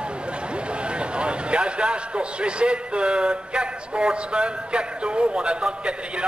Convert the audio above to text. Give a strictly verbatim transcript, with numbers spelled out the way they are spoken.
Cage d'âge, course suicide, quatre sportsmen, quatre tours. On attend le quatrième.